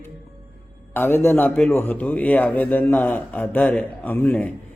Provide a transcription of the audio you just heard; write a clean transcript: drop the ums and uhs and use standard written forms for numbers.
આવેદન આપેલું હતું, એ આવેદનના આધારે અમને.